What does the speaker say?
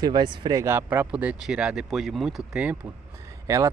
Você vai esfregar para poder tirar depois de muito tempo, ela